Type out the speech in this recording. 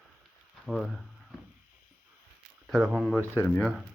O telefon göstermiyor.